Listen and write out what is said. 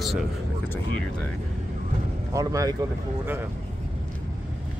So I think it's a heater thing. Automatic on the floor now.